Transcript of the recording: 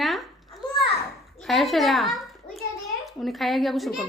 খাইয়া সেরা উনি খাইয়া গিয়া গোসল করবে।